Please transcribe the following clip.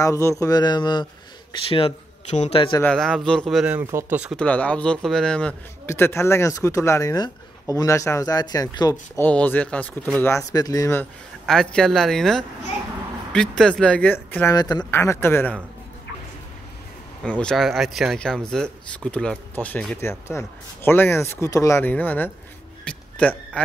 Обзор qilib beraman, kichkina cho'ntakchalarni обзор qilib beraman, katta skuterlarni обзор qilib beraman. Bitta tanlagan skuterlaringni, obunachilarimiz aytgan ko'p ovoz yiqqan skuterimiz velosipedlimi, aytganlaringni bitta sizlarga kilometrni aniq qilib beraman. Mana o'sha aytgan akamizni skuterlar Toshkentga ketyapti. Mana xohlagan skuterlaringni mana bitta.